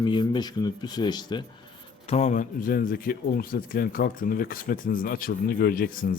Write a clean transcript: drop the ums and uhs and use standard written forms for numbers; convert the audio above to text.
25 günlük bir süreçte tamamen üzerinizdeki olumsuz etkilerin kalktığını ve kısmetinizin açıldığını göreceksiniz.